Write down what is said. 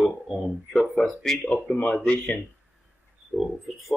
On Shopify speed optimization. So first of